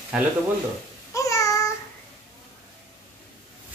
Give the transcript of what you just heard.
Hello तो बोल दो। हेलो।